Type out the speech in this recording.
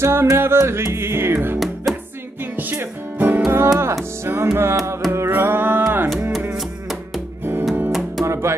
Some never leave that sinking ship. Oh, some other run on a bike.